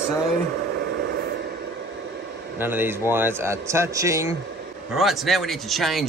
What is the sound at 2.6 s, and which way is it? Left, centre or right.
A man's voice, centre.